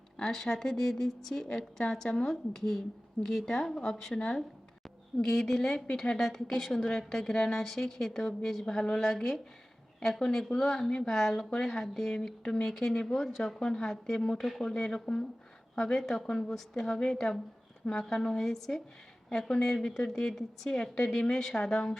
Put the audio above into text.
আর সাথে দিয়ে দিচ্ছি 1 চা চামচ ঘি। ঘিটা অপশনাল। ঘি দিলে পিঠাটা থেকে সুন্দর একটা ঘ্রাণ আসে, খেতেও বেশ ভালো লাগে। এখন এগুলো আমি ভালো করে হাত দিয়ে একটু মেখে নেব। যখন হাতে মুঠো করলে এরকম হবে তখন বুঝতে হবে এটা মাখানো হয়েছে। এখন এর ভিতর দিয়ে দিচ্ছি একটা ডিমের সাদা অংশ।